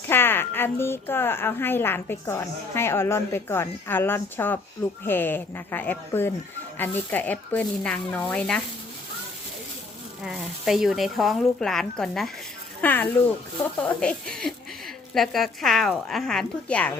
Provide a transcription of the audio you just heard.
ค่ะ อันนี้ก็เอาให้หลานไปก่อน ให้ออลอนไปก่อน ออลอนชอบลูกแพรนะคะแอปเปิลอันนี้ก็แอปเปิลอีนางน้อยนะ ไปอยู่ในท้องลูกหลานก่อนนะ ห้าลูกโอ้ย แล้วก็ข้าวอาหารทุกอย่าง